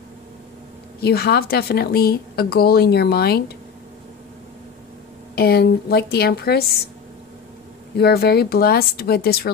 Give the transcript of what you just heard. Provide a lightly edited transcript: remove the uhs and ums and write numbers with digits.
You have definitely a goal in your mind. And like the Empress, you are very blessed with this.